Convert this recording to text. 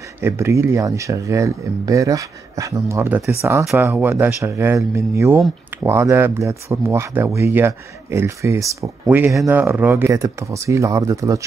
ابريل، يعني شغال امبارح، إحنا النهارده 9، فهو ده شغال من يوم وعلى platform واحدة وهي الفيسبوك. وهنا الراجل كاتب تفاصيل عرض 3.